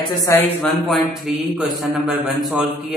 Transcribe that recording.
Exercise 1.3 question number 1 solve किया।